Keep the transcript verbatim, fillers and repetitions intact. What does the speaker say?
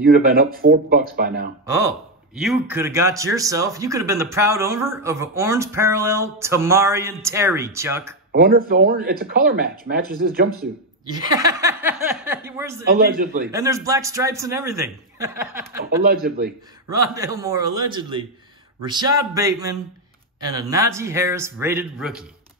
You'd have been up four bucks by now. Oh, you could have got yourself. You could have been the proud owner of an orange parallel Tamorrion Terry, Chuck. I wonder if the orange, it's a color match, matches his jumpsuit. Yeah. Where's the, Allegedly. And there's black stripes and everything. Allegedly. Rondale Moore, allegedly. Rashod Bateman and a Najee Harris rated rookie.